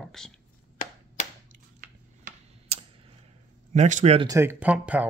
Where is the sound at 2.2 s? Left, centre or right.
Right.